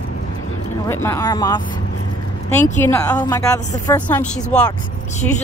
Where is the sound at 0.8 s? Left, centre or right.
Centre.